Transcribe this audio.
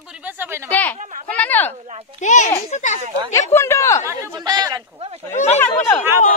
दे खननानो। दे नोंसोर दासो। दे खनदो। मा खननो?